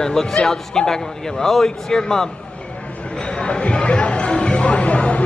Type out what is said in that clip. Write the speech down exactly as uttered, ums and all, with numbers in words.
And look, Sal just came back in front of the camera. Oh, he scared Mom.